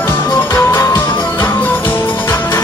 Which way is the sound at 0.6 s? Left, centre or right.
Left.